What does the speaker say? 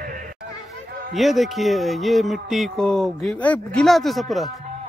ये देखिए, ये मिट्टी को गीला है तो सब पूरा।